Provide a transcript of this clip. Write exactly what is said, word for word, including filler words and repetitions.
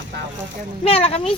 แม่แล้วก็มี